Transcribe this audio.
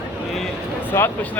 Saat başına.